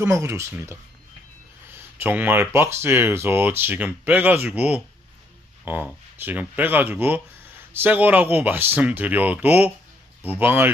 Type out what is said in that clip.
깔끔하고 좋습니다. 정말 박스에서 지금 빼가지고 새 거라고 말씀드려도 무방할.